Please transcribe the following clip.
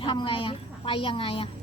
ทำไงอะไปยังไงอะ